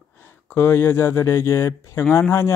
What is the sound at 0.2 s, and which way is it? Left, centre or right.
Speech, left.